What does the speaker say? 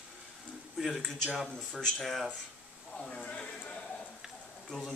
We did a good job in the first half, building.